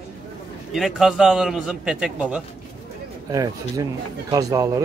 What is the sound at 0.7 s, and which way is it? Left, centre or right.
A man's voice, centre.